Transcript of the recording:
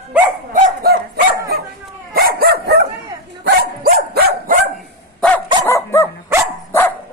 No, no.